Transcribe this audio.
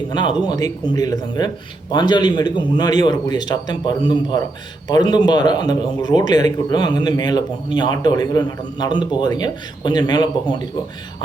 எங்கன்னா அதுவும் அதே குமுளியில் தாங்க. பாஞ்சாலி மேடுக்கு முன்னாடியே வரக்கூடிய ஸ்டாப் தான் பருந்தும்பாரா. பருந்தும்பாரா அந்த உங்களுக்கு ரோட்டில் இறக்கி விட்ருவாங்க. அங்கேருந்து மேலே போகணும். நீங்கள் ஆட்டோ வழிகளை நடந்து போகாதீங்க, கொஞ்சம் மேலே போக வேண்டியிருக்கும்.